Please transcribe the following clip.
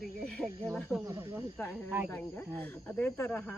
ಹೆಗ್ಗಣ ಮುದ್ದು ಅಂತ ಹೇಳ್ದಂಗೆ ಅದೇ ತರಹ.